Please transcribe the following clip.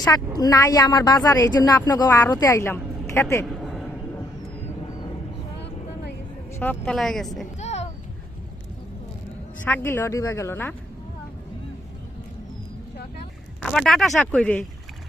শাক নাই আমার বাজারে, এই জন্য আপনাকে আড়তে আইলাম খেতে। সব তলায় গেছে। শাক গেল ডিবা গেল না। আবার ডাটা শাক কই রে?